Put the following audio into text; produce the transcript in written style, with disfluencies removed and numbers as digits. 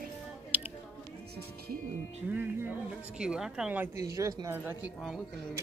This is cute. Mm-hmm. That's cute. I kind of like this dress now that I keep on looking at it.